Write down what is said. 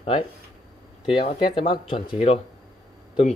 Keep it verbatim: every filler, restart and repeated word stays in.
Đấy, thì em đã test cho bác chuẩn chỉ rồi. Từng.